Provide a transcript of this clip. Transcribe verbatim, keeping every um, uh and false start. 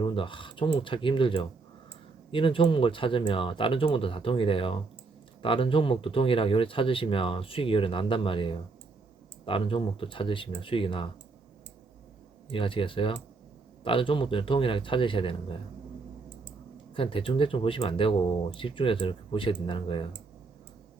여러분들 하, 종목 찾기 힘들죠. 이런 종목을 찾으면 다른 종목도 다 동일해요. 다른 종목도 동일하게 요래 찾으시면 수익이 요래 난단 말이에요. 다른 종목도 찾으시면 수익이 나. 이해가시겠어요? 다른 종목도 동일하게 찾으셔야 되는 거예요. 그냥 대충대충 보시면 안 되고 집중해서 이렇게 보셔야 된다는 거예요.